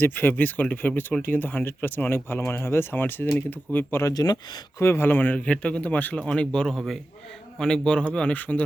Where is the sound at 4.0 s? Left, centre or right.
Left.